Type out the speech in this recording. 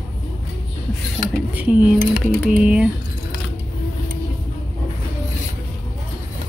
17 BB.